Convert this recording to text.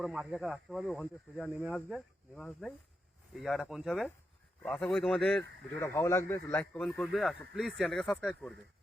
মাটি রাখা রাস্তা পাবে, ওখান থেকে সোজা নেমে আসবে, নেমে আসলেই এই জায়গাটা পৌঁছাবে। তো আশা করি তোমাদের ভিডিওটা ভালো লাগবে, তো লাইক কমেন্ট করবে আর প্লিজ চ্যানেলটাকে সাবস্ক্রাইব করবে।